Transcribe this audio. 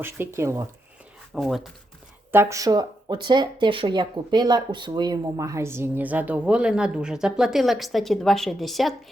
Почти кіло. От. Так що оце те, що я купила у своєму магазині. Задоволена дуже. Заплатила, кстати, 2,60.